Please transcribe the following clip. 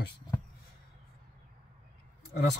Расход.